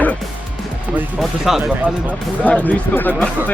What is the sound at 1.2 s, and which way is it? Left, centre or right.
Speech, centre.